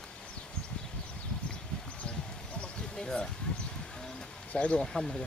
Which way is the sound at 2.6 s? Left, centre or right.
Left.